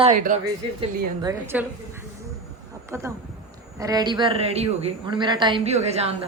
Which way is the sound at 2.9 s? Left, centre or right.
Centre.